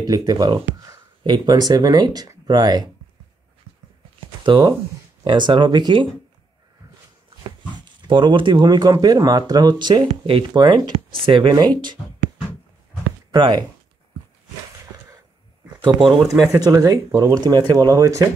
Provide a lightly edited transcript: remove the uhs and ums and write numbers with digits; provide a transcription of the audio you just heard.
লিখতে পারো, 8.78 প্রায়। তো অ্যান্সার হবে কি, পরবর্তী ভূমিকম্পের মাত্রা হচ্ছে 8.78 প্রায়। তো পরবর্তী ম্যাথে চলে যাই। পরবর্তী ম্যাথে বলা হয়েছে।